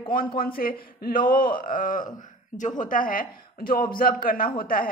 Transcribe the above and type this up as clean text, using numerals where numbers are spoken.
कौन कौन से लॉ जो होता है जो ऑब्जर्व करना होता है।